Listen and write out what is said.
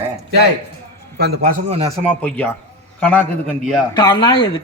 டேய், இப்ப அந்த பசங்க நெசமா பொய்யா? கணாக்குது கண்டியா? கண்ணா எது?